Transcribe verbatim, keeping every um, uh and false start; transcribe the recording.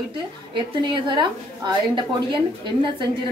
போயிட்டு எத்தனையோ தரம் இந்த பொடியன் என்ன செஞ்சிருந்த.